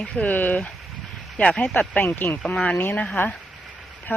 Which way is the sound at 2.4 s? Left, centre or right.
Centre.